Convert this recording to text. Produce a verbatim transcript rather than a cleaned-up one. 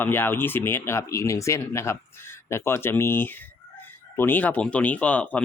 ความยาว ยี่สิบ เมตรนะครับ อีกหนึ่งเส้นนะครับ แล้วก็จะมี ตัวนี้ครับผมตัวนี้ก็ความ